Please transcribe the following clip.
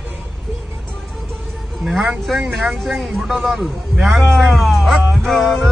نہنگ سنگھ، نہنگ سنگھ بڈھا دل، نہنگ سنگھ۔